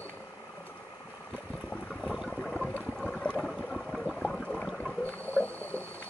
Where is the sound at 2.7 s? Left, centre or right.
Left.